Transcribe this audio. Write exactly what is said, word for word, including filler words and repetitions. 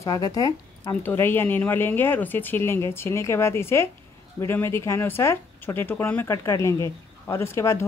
स्वागत है। हम तोरई या नेनुआ लेंगे और उसे छील लेंगे। छीलने के बाद इसे वीडियो में दिखाए अनुसार छोटे टुकड़ों में कट कर लेंगे और उसके बाद।